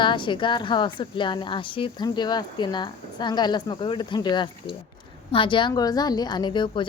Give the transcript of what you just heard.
अशी गार हवा सुटली आणि अशी थंडी वाजते ना, सांगायलाच नको, एवढी थंडी वाजते. माझी आंघोळ झाली आणि देवपूजा.